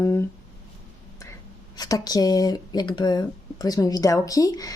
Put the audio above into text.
w takie jakby powiedzmy widełki.